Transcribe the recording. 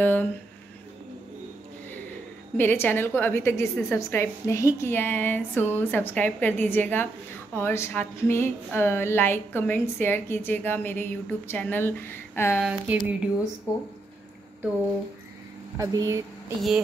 मेरे चैनल को अभी तक जिसने सब्सक्राइब नहीं किया है सो सब्सक्राइब कर दीजिएगा और साथ में like comment share कीजिएगा मेरे यूट्यूब चैनल के वीडियोस को। तो अभी ये।